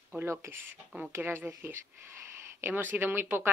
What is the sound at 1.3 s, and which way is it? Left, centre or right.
Speech, right.